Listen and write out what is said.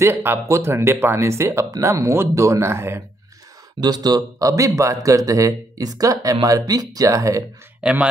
आपको ठंडे पानी से अपना मुंह धोना है। दोस्तों अभी बात करते हैं इसका MRP क्या है।